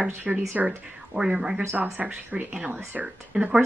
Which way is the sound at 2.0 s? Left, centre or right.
Right.